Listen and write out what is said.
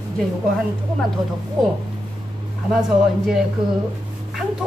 이제 요거 한 조금만 더 덮고 담아서 이제 그 항토.